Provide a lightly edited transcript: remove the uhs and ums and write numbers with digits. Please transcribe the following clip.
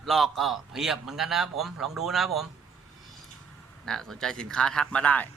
ลอกก็เพียบเหมือนกันนะครับผมลองดูนะครับผม นะสนใจสินค้าทักมาได้